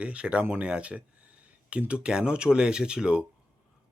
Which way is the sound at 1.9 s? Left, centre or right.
Right.